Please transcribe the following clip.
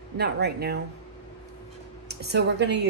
Not right now. So we're going to